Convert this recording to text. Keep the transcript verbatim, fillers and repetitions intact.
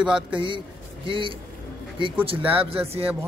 बात कही कि कि कुछ लैब्स ऐसी हैं बहुत।